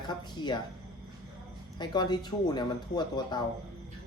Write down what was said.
ครับเขี่ย ให้ก้อนทิชชู่เนี่ยมันทั่วตัวเตา